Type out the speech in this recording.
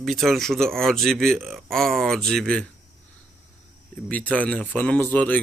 Bir tane şurada RGB, ARGB bir tane fanımız var.